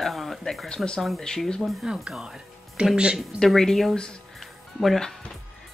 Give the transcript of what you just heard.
That Christmas song, the shoes one. Oh God. When the radios, what?